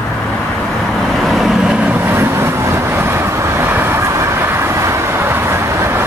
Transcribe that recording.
(no speech)